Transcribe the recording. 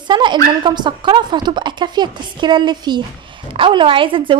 سنة المانجا مسكره فهتبقى كافيه التسكيره اللي فيها، أو لو عايزه تزودي.